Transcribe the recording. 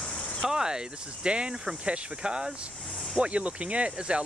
Hi, this is Dan from Cash for Cars. What you're looking at is our